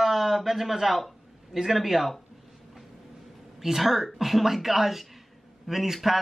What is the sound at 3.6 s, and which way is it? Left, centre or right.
A man's voice, centre.